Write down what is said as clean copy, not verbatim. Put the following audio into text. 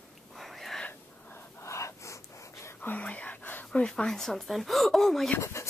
Oh my god. Oh my god. Let me find something. Oh my god.